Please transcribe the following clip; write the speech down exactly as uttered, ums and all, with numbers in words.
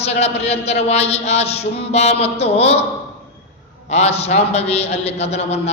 ವರ್ಷಗಳ ಪರ್ಯಂತರವಾಗಿ ಆ ಶುಂಭ ಮತ್ತು ಆ ಶಾಂಭವಿ ಅಲ್ಲಿ ಕದನವನ್ನು.